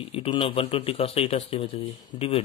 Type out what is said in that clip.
ఇటున్న 120 కాస్త ఇటు వస్తే ఏమవుతుంది? డివైడ్.